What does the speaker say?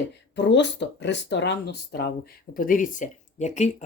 Просто ресторанну страву. Ви подивіться, який